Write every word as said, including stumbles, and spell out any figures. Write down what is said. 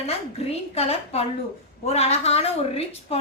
Green colour பல்லு, ஒரு அழகான ஒரு ரிச்.